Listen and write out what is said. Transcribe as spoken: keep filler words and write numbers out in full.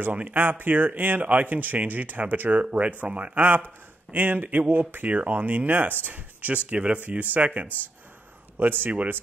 On the app here, and I can change the temperature right from my app, and it will appear on the Nest. Just give it a few seconds. Let's see what it's